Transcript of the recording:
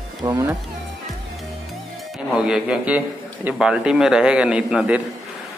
घूमने। टाइम हो गया क्योंकि ये बाल्टी में रहेगा नहीं इतना देर।